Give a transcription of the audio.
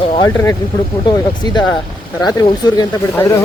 Alternate ಹುಡುಕ್ಬಿಟ್ಟು ಇವಾಗ ಸೀದಾ ರಾತ್ರಿ ಹುಣಸೂರ್ಗೆ ಅಂತ ಬಿಡ್ತಾ.